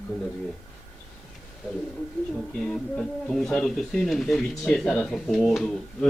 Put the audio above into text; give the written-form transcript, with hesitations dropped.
그건 나중에 따로. 저게 그러니까 동사로도 쓰이는데 위치에 따라서 보어로.